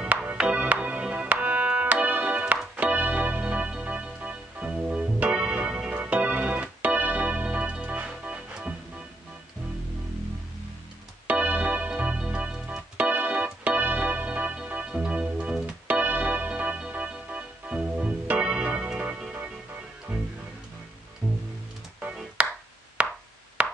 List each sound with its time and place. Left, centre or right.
0.0 s music: centre
5.9 s organ: centre
11.2 s organ: right
16.0 s music: right
22.0 s music: centre
23.0 s a sound: centre